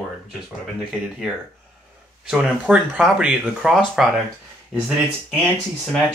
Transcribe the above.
Which is what I've indicated here. So an important property of the cross product is that it's antisymmetric.